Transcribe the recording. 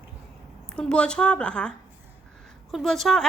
คุณบัวชอบเหรอคะ คุณบัวชอบ